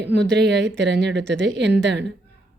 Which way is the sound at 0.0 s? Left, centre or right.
Right.